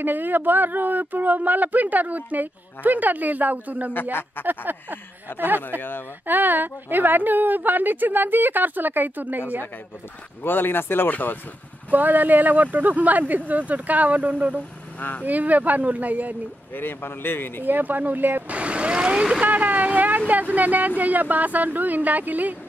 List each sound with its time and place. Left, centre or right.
0.0 s speech: right
3.9 s speech: left
4.5 s speech: right
5.3 s speech: left
6.2 s speech: right
10.4 s speech: left
11.9 s speech: right
15.0 s speech: left
15.2 s speech: right
16.7 s speech: left
17.6 s speech: right
18.6 s speech: centre